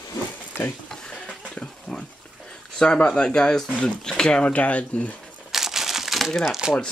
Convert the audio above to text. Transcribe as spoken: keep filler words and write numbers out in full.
Three, two, one. Sorry about that, guys. The camera died and look at that cord.